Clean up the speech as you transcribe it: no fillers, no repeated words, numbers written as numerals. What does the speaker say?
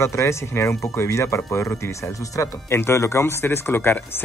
Otra vez y generar un poco de vida para poder reutilizar el sustrato. Entonces lo que vamos a hacer es colocar